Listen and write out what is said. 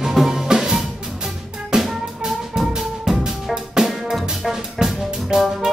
(no speech)